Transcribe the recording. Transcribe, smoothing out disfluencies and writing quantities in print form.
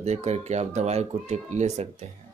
देख करके आप दवाई को ले सकते हैं।